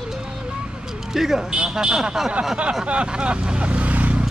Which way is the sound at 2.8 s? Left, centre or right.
Right.